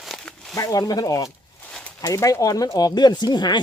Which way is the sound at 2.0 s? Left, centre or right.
Left.